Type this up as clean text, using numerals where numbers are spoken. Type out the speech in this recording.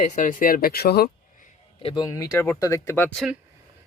Sorry, air bag সহ। এবং metre বোর্ডটা দেখতে পাচ্ছেন।